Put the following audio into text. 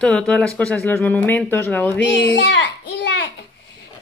Todas las cosas, los monumentos, Gaudí. Y la.